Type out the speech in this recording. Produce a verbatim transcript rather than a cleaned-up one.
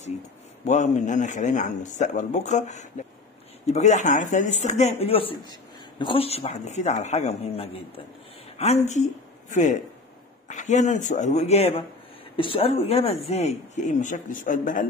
برغم ان أنا كلامي عن المستقبل بكره. يبقى كده إحنا عرفنا الاستخدام، ال usage. نخش بعد كده على حاجة مهمة جدا. عندي في أحيانا سؤال واجابه. السؤال واجابه إزاي؟ يا اما شكل سؤال بهل.